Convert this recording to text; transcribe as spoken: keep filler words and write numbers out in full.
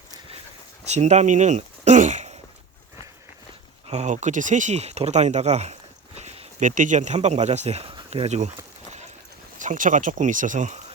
진담이는 아, 엊그제 셋이 돌아다니다가 멧돼지한테 한 방 맞았어요. 그래가지고 상처가 조금 있어서.